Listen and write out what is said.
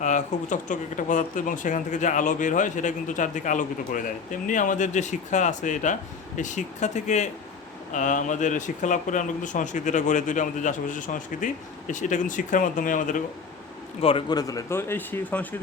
খুব চকচকে একটা পদার্থ এবং সেখান থেকে যে আলো বের হয় সেটা কিন্তু চারদিকে আলোকিত করে দেয়। তেমনি আমাদের যে শিক্ষা আছে, এটা এই শিক্ষা থেকে আমাদের শিক্ষা লাভ করে আমরা কিন্তু সংস্কৃতিটা গড়ে তুলি। আমাদের যে আশেপাশের সংস্কৃতি, সেটা কিন্তু শিক্ষার মাধ্যমে আমাদের গড়ে গড়ে তোলে। তো এই সংস্কৃতি।